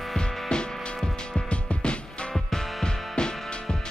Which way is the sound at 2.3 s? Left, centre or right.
Centre.